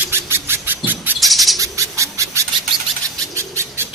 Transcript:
(no speech)